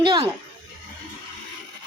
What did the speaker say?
இங்கே வாங்க.